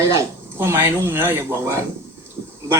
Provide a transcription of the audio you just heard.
ได้ ความหมายลุงแล้วอยากบอกว่า